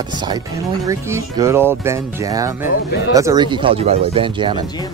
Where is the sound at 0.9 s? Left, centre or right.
Centre.